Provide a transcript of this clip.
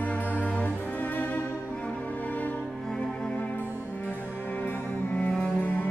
(no speech)